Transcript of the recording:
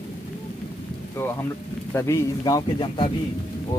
तो हम सभी इस गांव के जनता भी वो।